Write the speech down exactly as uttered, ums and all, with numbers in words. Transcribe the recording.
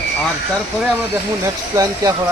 আর তারপরে আমরা দেখবো নেক্সট প্ল্যান क्या করা।